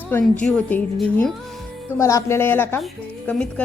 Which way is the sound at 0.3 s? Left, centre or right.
Centre.